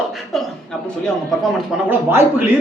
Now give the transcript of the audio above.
அப்படின்னு சொல்லி அவங்க பர்ஃபார்மன்ஸ் பண்ண கூட வாய்ப்புகள்.